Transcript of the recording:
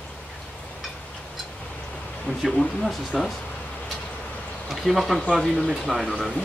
Und hier unten, was ist das? Ach, hier macht man quasi eine kleine, oder wie?